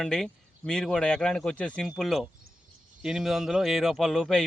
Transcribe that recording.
అండి. మీరు కూడా ఎకరానికి వచ్చే సింపుల్లో 800 1000 రూపాయల లోపే.